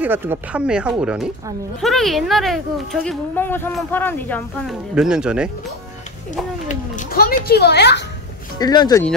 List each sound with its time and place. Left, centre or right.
0.0 s speech: centre
6.7 s children playing: left
8.5 s speech: centre